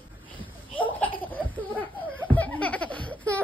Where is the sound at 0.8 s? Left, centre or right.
Centre.